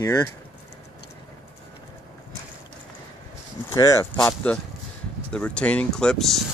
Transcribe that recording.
Here. Okay, I've popped the retaining clips.